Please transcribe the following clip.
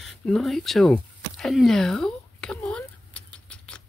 Nigel, hello, come on.